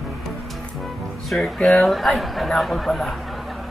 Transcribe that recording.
Circle. Ay, pineapple pala.